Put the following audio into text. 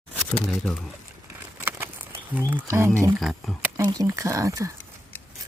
จังไดดอก โอ้ ขาแมงกัดเนาะ แมงกินขาจ้ะ